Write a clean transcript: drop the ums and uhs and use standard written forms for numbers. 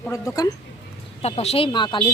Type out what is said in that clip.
কাপড়ের দোকান, তার পাশেই মা কালীর।